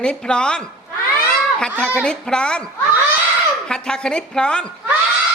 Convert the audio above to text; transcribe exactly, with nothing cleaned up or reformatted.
ณิตพร้อม หัตถคณิตพร้อม หัตถคณิตพร้อม